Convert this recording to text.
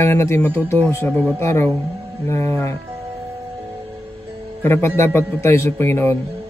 Kailangan natin matuto sa bawat araw na karapat-dapat po tayo sa Panginoon.